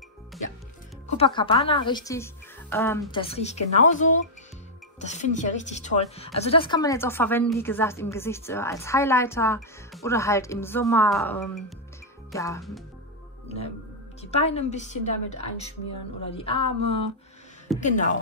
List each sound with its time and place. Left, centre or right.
1.0 s a woman's voice: centre
3.2 s a woman's voice: left
13.5 s music: left
14.2 s a woman's voice: left